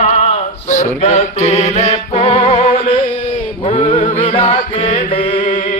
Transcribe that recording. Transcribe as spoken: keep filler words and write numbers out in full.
സ്വർഗത്തിലെ പോലെ ഭൂവിലാക്കണേ.